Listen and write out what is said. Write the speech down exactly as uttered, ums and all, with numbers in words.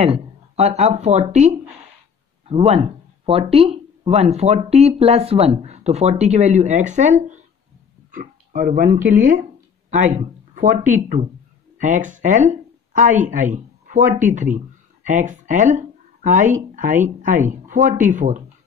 L. और अब forty one, forty one, forty plus one तो forty की value x L और one के लिए I, forty two X L I I, forty three X L I I I, forty four.